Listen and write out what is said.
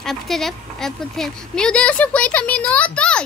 Meu Deus, 50 minutos!